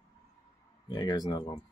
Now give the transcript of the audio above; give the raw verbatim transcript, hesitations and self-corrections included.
There goes another one.